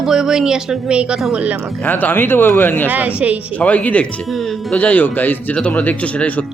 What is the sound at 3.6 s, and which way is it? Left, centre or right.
Speech, left.